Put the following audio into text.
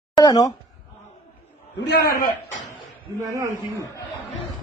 နော်။ ဒုတိယထပ်ဒီဘက်။ ဒီမှာတော့မရှိဘူး။